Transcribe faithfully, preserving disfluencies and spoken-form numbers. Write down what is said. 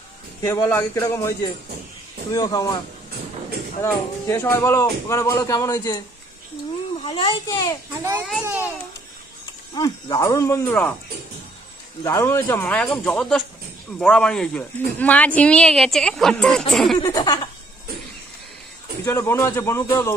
খেয়ে বলো আগে কিরকম হয়েছে। তুমিও খাও মা, খেয়ে সবাই বলো, ওখানে বলো কেমন হয়েছে। ভালো হয়েছে, ভালো হয়েছে, দারুণ বন্ধুরা, দারুণ হয়েছে। মা একদম জবরদস্ত বড়া বানিয়েছে। মা ঝিমিয়ে গেছে করতে করতে। পিছনে বনু আছে, বনুকেও।